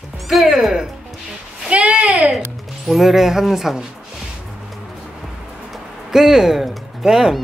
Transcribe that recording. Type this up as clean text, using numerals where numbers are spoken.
끝! 끝! 오늘의 한상 끝! 뺨!